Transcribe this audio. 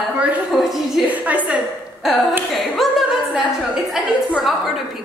Awkward. What'd you do? I said, Oh, okay. Well, no, that's natural. I think it's more awkward when people.